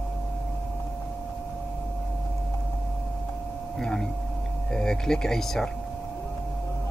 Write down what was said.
يعني click أيسر.